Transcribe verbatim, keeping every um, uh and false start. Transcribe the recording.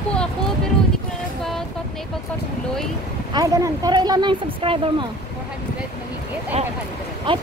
Po ako, pero hindi ko na napag na ipagpatuloy. Ay, ganun. Pero ilan na yung subscriber mo? four hundred mahigit, ay five hundred. Ay,